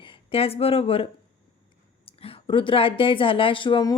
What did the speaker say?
त्याचबरोबर रुद्राध्याय झाला. शिवमूळ.